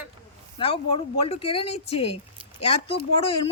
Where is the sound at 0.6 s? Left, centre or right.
Left.